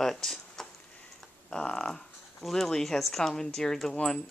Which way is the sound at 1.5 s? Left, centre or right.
Left.